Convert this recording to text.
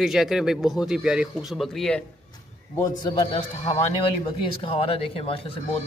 Check करें भाई, बहुत ही प्यारी खूबसूरत बकरी है, बहुत ज़बरदस्त हवाने वाली बकरी है। इसका हवाना देखें माशाअल्लाह से बहुत।